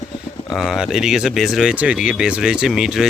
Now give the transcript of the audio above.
আর এদিকে সব বেস রয়েছে, ওইদিকে বেস রয়েছে, মিড রয়েছে।